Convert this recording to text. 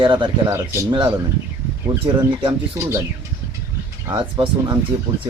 13 तारखेला आरक्षण मिळालं नाही. पुढची रणनीती आमची सुरू झाली. आजपासून आमची पुढची.